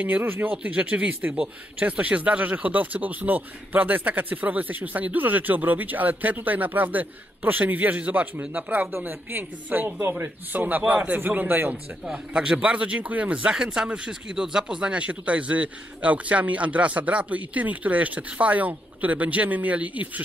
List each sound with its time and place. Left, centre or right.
0.2 s speech: right
0.5 s speech: right
8.9 s speech: right
12.1 s speech: centre
13.6 s speech: centre; by 20.1 s right